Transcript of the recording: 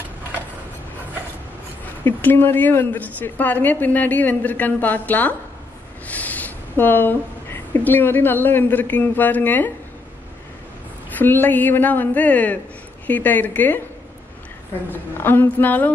இட்லி மாதிரியே வந்துருச்சு பாருங்க. பின்னாடி வெந்திருக்கான்னு பார்க்கலாம். ஓ, இட்லி மாதிரி நல்லா வெந்திருக்குங்க பாருங்க. ஃபுல்லாக ஈவனாக வந்து ஹீட் ஆயிருக்கு. அமுத்தினாலும்.